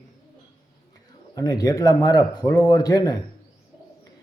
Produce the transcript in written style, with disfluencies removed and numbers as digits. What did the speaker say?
અને જેટલા મારા ફોલોવર છે ને.